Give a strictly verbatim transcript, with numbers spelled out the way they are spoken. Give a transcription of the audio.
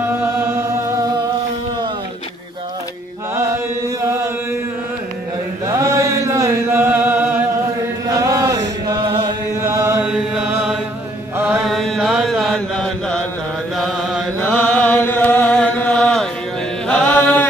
La la la la la la la.